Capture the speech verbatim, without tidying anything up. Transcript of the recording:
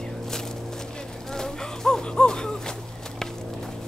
Okay, um, oh, oh, oh.